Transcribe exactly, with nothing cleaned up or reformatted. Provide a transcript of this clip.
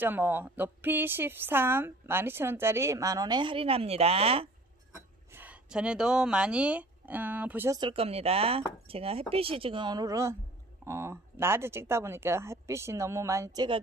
점 오, 높이 십삼, 만 이천 원짜리 만 원에 할인합니다. 전에도 많이, 어, 보셨을 겁니다. 제가 햇빛이 지금 오늘은, 어, 낮에 찍다 보니까 햇빛이 너무 많이 찍어.